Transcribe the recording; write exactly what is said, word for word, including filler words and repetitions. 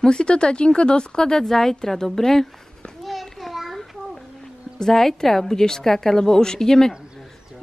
Musí to tatínko doskladať zajtra, dobre? Nie, trampolinu. Zajtra budeš skákať, lebo už ideme.